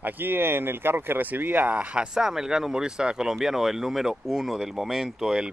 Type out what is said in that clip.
Aquí en el carro que recibía a Hassam, el gran humorista colombiano, el número uno del momento, el